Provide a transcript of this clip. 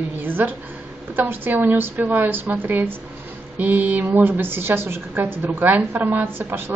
Телевизор, потому что я его не успеваю смотреть. И, может быть, сейчас уже какая-то другая информация пошла.